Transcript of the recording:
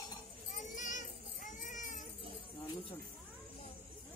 నుంచోండి.